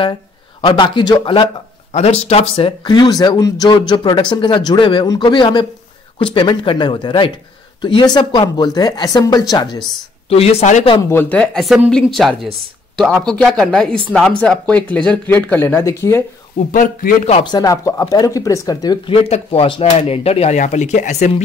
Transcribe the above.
है, और बाकी जो अलग अदर स्टाफ्स है, क्रूज है, उन जो प्रोडक्शन के साथ जुड़े हुए हैं उनको भी हमें कुछ पेमेंट करना होता है, राइट। तो ये सब को हम बोलते हैं असेंबल चार्जेस। तो ये सारे को हम बोलते हैं असेंबलिंग चार्जेस। तो आपको क्या करना है, इस नाम से आपको एक लेजर क्रिएट कर लेना है। देखिए ऊपर क्रिएट का ऑप्शन है, आपको अप एरो की प्रेस करते हुए क्रिएट तक पहुंचना है एंड एंटर। यार यहाँ पर लिखिए।